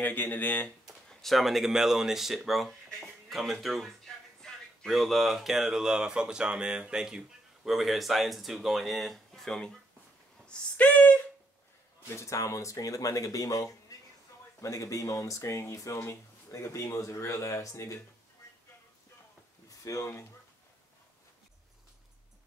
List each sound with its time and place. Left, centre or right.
0.0 s speech: left
1.0 s speech: centre
10.4 s speech: centre
12.2 s speech: left
19.8 s speech: left